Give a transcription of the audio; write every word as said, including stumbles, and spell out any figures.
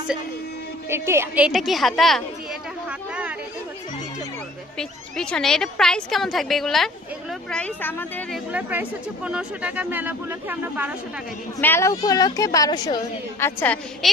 এটা কি হাতা? জি, এটা হাতা আর এটা হচ্ছে পিছে পড়বে। পিছনে। এটা প্রাইস কেমন থাকবে এগুলার? এগুলোর প্রাইস আমাদের রেগুলার প্রাইস হচ্ছে পনেরোশো টাকা, মেলা উপলক্ষে আমরা বারোশো টাকা দিচ্ছি। মেলা উপলক্ষে বারোশো। আচ্ছা, এই।